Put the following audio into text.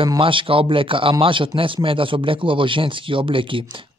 машка облека, а мажот не смее да се облекува во женски облеки.